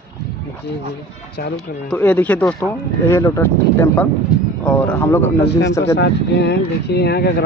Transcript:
जी जी, चालू कर रहे हैं। तो ये देखिए दोस्तों, ये है लोटस टेम्पल और हम लोग नज़दीक से चल के आ चुके हैं। देखिए यहाँ का।